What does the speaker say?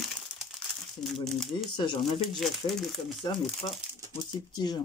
C'est une bonne idée. Ça, j'en avais déjà fait des comme ça, mais pas aussi petits.